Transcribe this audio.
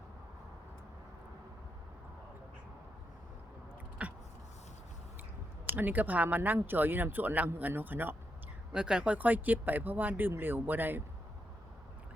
อันนี้ก็พามานั่งจอยอยู่นำสวนหลังเฮือนเนาะค่ะเนาะ แล้วก็ค่อยๆจิบไปเพราะว่าดื่มเร็วบ่ได้